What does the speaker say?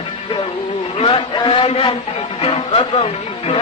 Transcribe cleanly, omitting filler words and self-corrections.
وأنا في خطوي.